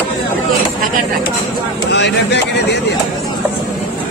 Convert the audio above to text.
এটা প্যাকেটে দিয়ে দিয়া।